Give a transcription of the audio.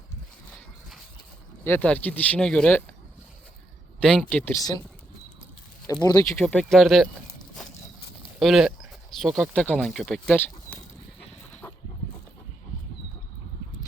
Yeter ki dişine göre denk getirsin. Buradaki köpekler de öyle sokakta kalan köpekler.